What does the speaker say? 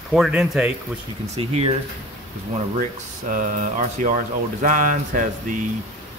Ported intake, which you can see here, is one of Rick's RCR's old designs, has the